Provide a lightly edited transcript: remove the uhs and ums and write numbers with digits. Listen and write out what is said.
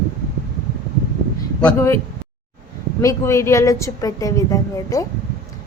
మీకు వీడియోలో చూపెట్టే విధంగా అయితే.